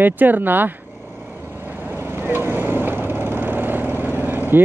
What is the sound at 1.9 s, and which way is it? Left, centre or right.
Vehicle, right.